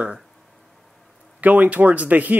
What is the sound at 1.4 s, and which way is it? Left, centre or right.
Speech, right.